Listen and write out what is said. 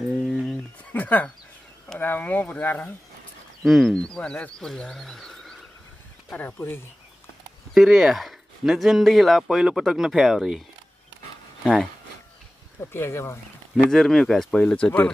ए। म पुरी आरा। भने पुरी आरा। अरे पुरी। प्रिया, न जिन्दगी ला पहिलो पटक न फ्याउरी। हाय। नजर में कास पहिलो चोटि।